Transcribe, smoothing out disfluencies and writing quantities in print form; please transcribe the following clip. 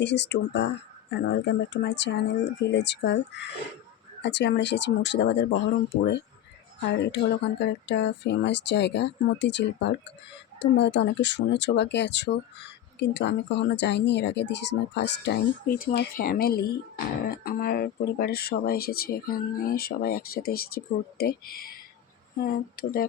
This is Tumpa and welcome back to my channel Village Girl. আজকে আমরা এসেছি মুর্শিদাবাদের বহরমপুরে, আর এটা হলো ওখানকার একটা ফেমাস জায়গা মতিঝিল পার্ক। তোমরা হয়তো অনেকে শুনেছো বা গেছো, কিন্তু আমি কখনো যাইনি এর আগে। This is my first time with my family. আর আমার পরিবারের সবাই এসেছে এখানে, সবাই একসাথে এসেছে ঘুরতে। তো।